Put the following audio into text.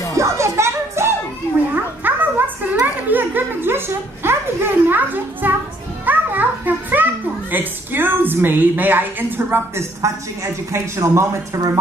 You'll get better too. Well, Elmo wants to learn to be a good magician and be good at magic, so Elmo will practice. Excuse me, may I interrupt this touching educational moment to remind